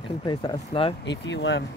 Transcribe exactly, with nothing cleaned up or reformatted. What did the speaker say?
Can please let us know. If you um.